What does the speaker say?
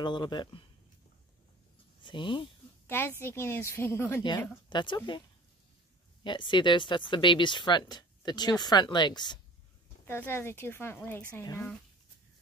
A little bit. See? Dad's sticking his finger on there. Yeah, that's okay. Yeah, see, that's the baby's front, the two front legs. Those are the two front legs, I know.